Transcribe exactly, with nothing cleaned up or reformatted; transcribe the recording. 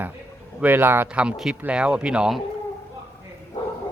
เวลาทำคลิปแล้วอะพี่น้อง